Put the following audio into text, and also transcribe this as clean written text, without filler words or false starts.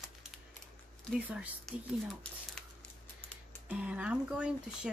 These are sticky notes, and I'm going to share.